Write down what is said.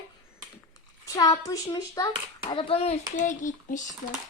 Çarpışmışlar. Arabanın üstüne gitmişler.